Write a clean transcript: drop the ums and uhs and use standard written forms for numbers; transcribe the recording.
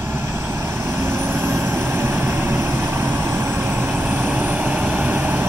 (no speech)